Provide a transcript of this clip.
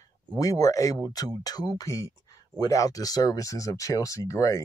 We were able to two-peat without the services of Chelsea Gray.